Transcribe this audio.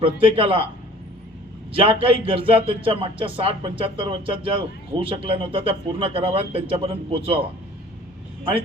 प्रत्येकाला ज्या काही गरजा त्यांच्या मागच्या 60-75 वर्षात ज्या होऊ शकल्या नव्हत्या त्या पूर्ण कराव्या आणि त्यांच्यापर्यंत पोचवावा. आणि